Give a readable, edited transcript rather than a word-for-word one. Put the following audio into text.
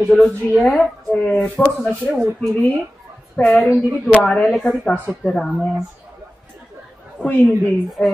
Pedologie possono essere utili per individuare le cavità sotterranee. Quindi,